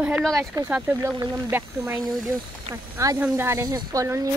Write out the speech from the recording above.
Hello guys, कैसे आप सब लोग, welcome back to my new video. आज हम जा रहे हैं कॉलोनी।